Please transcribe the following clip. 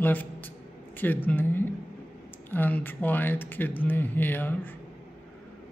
Left kidney and right kidney here.